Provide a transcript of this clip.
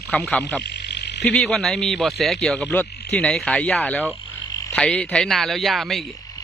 ขำๆครับ พี่ๆคนไหนมีเบาะแสเกี่ยวกับรถที่ไหนขายหญ้าแล้ว ไถนาแล้วหญ้าไม่